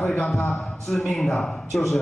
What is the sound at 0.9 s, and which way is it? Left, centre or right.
Speech, centre.